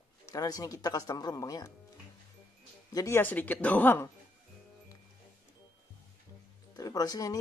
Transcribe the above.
Karena di sini kita custom ROM bang ya. Jadi ya sedikit doang. Tapi prosesnya ini.